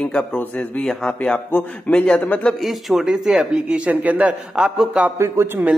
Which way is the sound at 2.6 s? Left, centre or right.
Centre.